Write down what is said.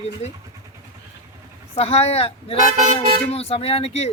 సహాయ నిరాకరణ ఉద్యమం సమయానికి.